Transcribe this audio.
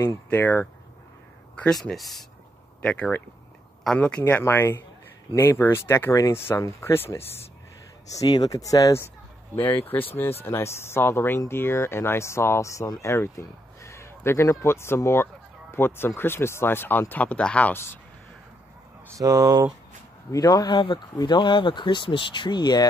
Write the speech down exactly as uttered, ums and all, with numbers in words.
Their Christmas decorate. I'm looking at my neighbors decorating some Christmas. See, look, it says Merry Christmas, and I saw the reindeer, and I saw some everything. They're gonna put some more, put some Christmas lights on top of the house. So we don't have a we don't have a Christmas tree yet.